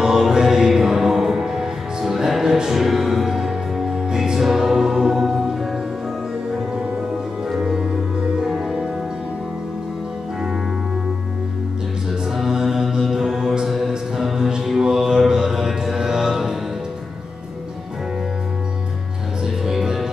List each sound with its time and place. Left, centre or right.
0.0 s music: centre
7.4 s music: centre
8.5 s music: centre
12.4 s mantra: centre
13.7 s music: centre
14.8 s mantra: centre
19.4 s music: centre